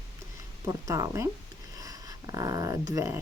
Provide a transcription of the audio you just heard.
Портали, двері.